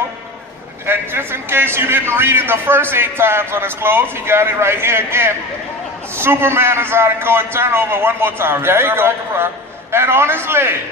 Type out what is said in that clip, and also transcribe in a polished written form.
And just in case you didn't read it the first 8 times on his clothes, he got it right here again. Superman and Zydeco, and turn over one more time. There you go. And on his leg.